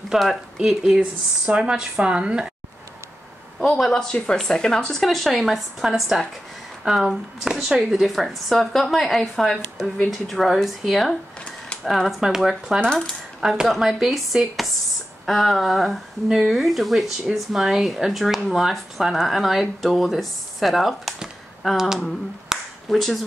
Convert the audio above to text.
But it is so much fun. Oh, I lost you for a second. I was just going to show you my planner stack, just to show you the difference. So I've got my A5 Vintage Rose here. That's my work planner. I've got my B6 Nude, which is my Dream Life planner, and I adore this setup, which is